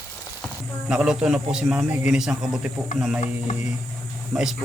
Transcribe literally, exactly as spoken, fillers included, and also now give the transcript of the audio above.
Nakaluto na po si Mami. Ginisang kabuti po na may mais po.